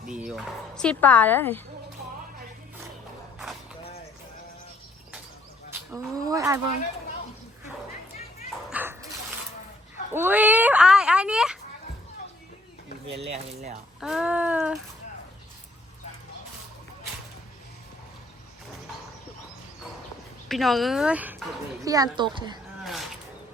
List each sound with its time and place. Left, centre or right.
0.1 s speech: centre
5.7 s speech: centre
8.7 s dog: centre
10.1 s speech: centre
13.2 s speech: centre
14.0 s speech: centre
20.5 s speech: centre
22.8 s a sound: centre